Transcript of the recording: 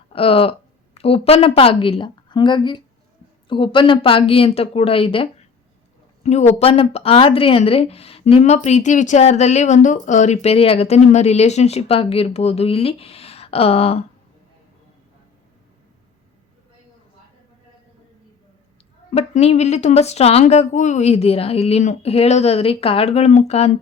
Open up ಆಗಿಲ್ಲ. ಹಾಗಾಗಿ open up ಆಗಿ ಅಂತ ಕೂಡ ಇದೆ. ನೀವು ಓಪನ್ ಅಪ್ ಆದರೆ ಅಂದರೆ ನಿಮ್ಮ ಪ್ರೀತಿ ವಿಚಾರದಲ್ಲಿ ಒಂದು ರಿಪೇರಿ ಆಗುತ್ತೆ, ನಿಮ್ಮ ರಿಲೇಷನ್ಶಿಪ್ ಆಗಿರ್ಬೋದು ಇಲ್ಲಿ. ಬಟ್ ನೀವಿಲ್ಲಿ ತುಂಬ ಸ್ಟ್ರಾಂಗ್ ಆಗೂ ಇದ್ದೀರಾ. ಇಲ್ಲಿ ಹೇಳೋದಾದರೆ ಈ ಕಾರ್ಡ್ಗಳ ಮುಖಾಂತರ.